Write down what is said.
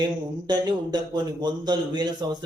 మేము ఉండని ఉండకపోని వందలు వేల సంవత్సరాలు.